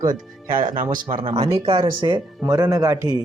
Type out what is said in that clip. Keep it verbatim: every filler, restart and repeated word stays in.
ह्या नामस्मरणामध्ये. अनेका रसे मरणगाठी.